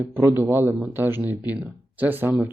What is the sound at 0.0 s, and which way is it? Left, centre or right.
A man's voice, right.